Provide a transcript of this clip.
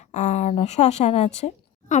আর শ্মশান আছে।